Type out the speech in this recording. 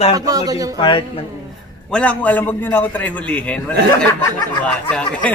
Pag mga ganyang part ng Wala akong alam, wag niyo na ako try hulihin. Wala na kayong makukuha sa akin.